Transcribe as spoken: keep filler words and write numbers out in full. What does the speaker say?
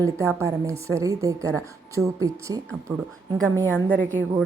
లలితా పరమేశ్వరి దగ్గర చూపించి అప్పుడు ఇంకా మీ అందరికీ కూడా.